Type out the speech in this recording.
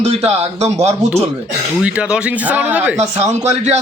দুইটা একদম ভরপুর চলবে। দুইটা 10 ইঞ্চি চালানো যাবে। আপনার সাউন্ড কোয়ালিটি।